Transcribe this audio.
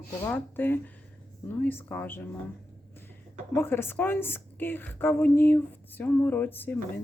Смакувати. Ну і скажемо. Бо херсонських кавунів в цьому році ми